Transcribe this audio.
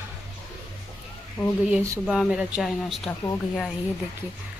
हो गई है सुबह, मेरा चाय नाश्ता हो गया है। ये देखिए।